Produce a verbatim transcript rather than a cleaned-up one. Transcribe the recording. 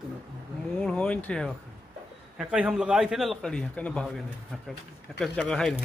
Mood हो थे है कहीं हम लगाई थे ना लकड़ी है कहने भागे नहीं है जगह है नहीं।